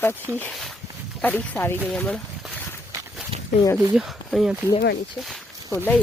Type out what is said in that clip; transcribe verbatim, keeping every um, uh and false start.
પછી પરીક્ષા આવી ગઈ હમણાં. અહીંયાથી જો, અહીંયાથી લેવાની છે, હું લઈ.